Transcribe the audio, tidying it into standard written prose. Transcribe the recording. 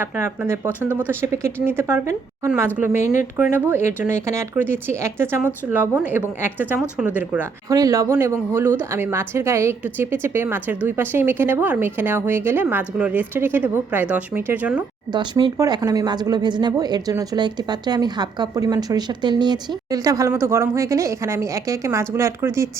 আপনারা আপনাদের পছন্দ মতো শেপে কেটে নিতে পারবেন। এখন মাছগুলো মেরিনেট করে নেব। এর জন্য এখানে অ্যাড করে দিচ্ছি 1 চা চামচ লবণ এবং 1 চা চামচ হলুদের গুঁড়া। এখন এই লবণ এবং হলুদ আমি মাছের গায়ে একটু চেপে চেপে মাছের দুই পাশেই মেখে নেব। আর মেখে নেওয়া হয়ে গেলে মাছগুলো রেস্টে রেখে দেবো প্রায় 10 মিনিটের জন্য। 10 মিনিট পর এখন আমি মাছগুলো ভেজে নেব। এর জন্য চুলায় একটি পাত্রে আমি হাফ কাপ পরিমাণ সরিষার তেল নিয়েছি। তেলটা ভালো মতো গরম হয়ে গেলে এখানে আমি একে একে মাছগুলো অ্যাড করে দিচ্ছি।